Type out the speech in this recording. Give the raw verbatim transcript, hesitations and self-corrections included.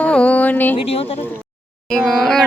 ને.